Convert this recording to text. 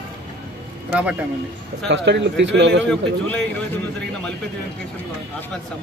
రాబట్టామండి. కస్టడీలోకి తీసుకునే అవకాశం ఉందా? జూలై 29 జరిగిన మలిపెద్ది వెంకటేశ్వర్లు ఆత్మహత్య.